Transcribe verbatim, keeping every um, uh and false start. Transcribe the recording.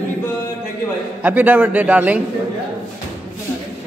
Happy birthday, darling.